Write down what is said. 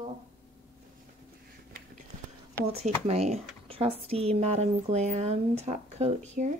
We'll take my trusty Madam Glam top coat here.